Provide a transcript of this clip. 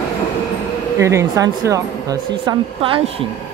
1034哦的 C38型。